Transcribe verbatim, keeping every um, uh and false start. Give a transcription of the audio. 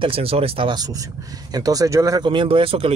El sensor estaba sucio. Entonces yo les recomiendo eso, que lo